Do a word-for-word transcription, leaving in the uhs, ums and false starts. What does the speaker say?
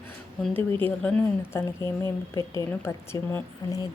ముందు వీడియోలో నేను తనకి ఏమేమి పెట్టాను పథ్యము అనేది.